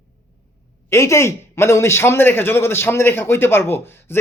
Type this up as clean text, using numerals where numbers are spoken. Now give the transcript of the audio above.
এইটাই মানে উনি সামনে রেখে, জনগণের সামনে রেখে কইতে পারবো যে।